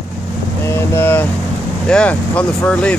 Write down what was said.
And yeah, come to Fernlea.